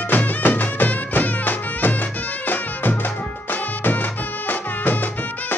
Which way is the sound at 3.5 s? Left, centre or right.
Left.